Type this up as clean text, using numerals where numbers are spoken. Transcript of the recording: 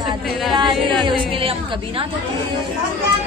राधे राधे, उसके लिए हम कभी ना थके।